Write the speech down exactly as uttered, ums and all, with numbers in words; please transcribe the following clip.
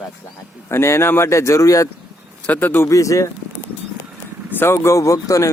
અને એના માટે જરૂરિયાત સતત ઊભી છે. સૌ ગૌ ભક્તોને.